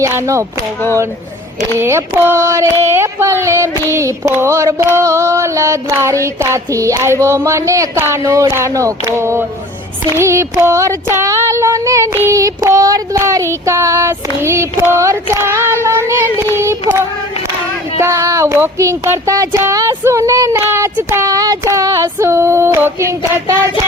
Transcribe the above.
આનો phone. A for apple ને બી four બોલ, દ્વારિકાથી આવ્યો મને કાનુડાનો call. C four ચાલો ને D for Dwarka, C for ચાલો ને D four Dwarka. Walking કરતા જાસુ ને નાચતા જાસુ, વોકિંગ કરતા.